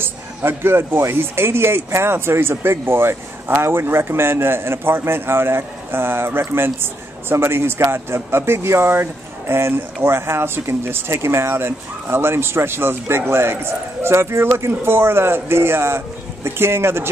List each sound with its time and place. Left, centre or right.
0.0 s speech: right